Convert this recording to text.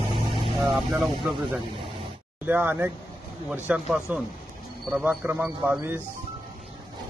आपल्याला उपलब्ध झालेली आहे. गेल्या अनेक वर्षांपासून प्रभाग क्रमांक 22.